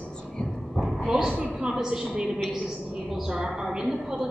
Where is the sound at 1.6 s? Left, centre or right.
Centre.